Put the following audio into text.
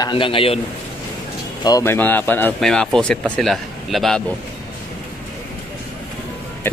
Hanggang ngayon. Oh, may mga faucet pa sila, lababo.